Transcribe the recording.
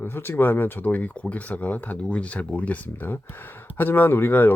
솔직히 말하면 저도 이 고객사가 다 누구인지 잘 모르겠습니다. 하지만 우리가